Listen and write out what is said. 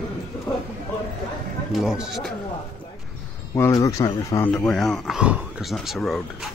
Lost. Well, it looks like we found a way out, because that's a road.